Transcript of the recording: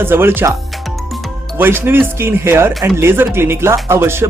जवळच्या Vaishnavi skin hair and laser क्लिनिकला अवश्य.